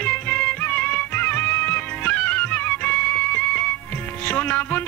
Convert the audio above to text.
সোনা।